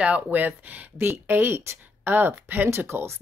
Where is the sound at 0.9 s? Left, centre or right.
Right.